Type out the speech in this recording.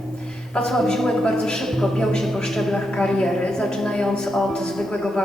Wacław Ziółek bardzo szybko piął się po szczeblach kariery, zaczynając od zwykłego